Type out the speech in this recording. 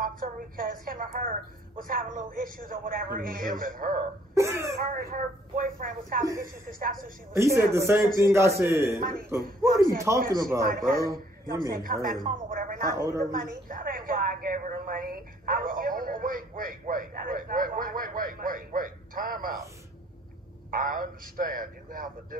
October because him and her was having little issues or whatever. And him and her. Her and her boyfriend was having issues because that's who she was. He said the same thing I said. What are you talking about, bro? Him and her. Come back home or whatever. And How old are we? That ain't why I gave her the money. I was giving her Wait. Time out. I understand you have a different.